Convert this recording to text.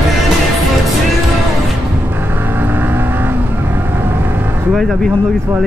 So guys अभी हम लोग इस वाले